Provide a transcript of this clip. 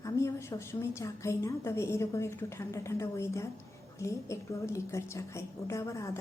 আমি আবার সবসময় চা খাই না, তবে এরকম একটু ঠান্ডা ঠান্ডা ওয়েদার হলে একটু আবার লিকার চা খাই, ওটা আবার আদা।